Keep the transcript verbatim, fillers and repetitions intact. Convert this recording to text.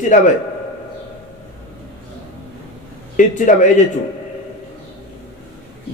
Dhama'e itti dhama'e jechuun.